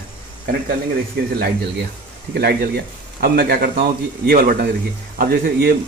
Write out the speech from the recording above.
Connect कर लेंगे, देखिए जैसे लाइट जल गया, ठीक है, लाइट जल गया। अब मैं क्या करता हूँ कि ये वाला बटन देखिए, अब जैसे ये।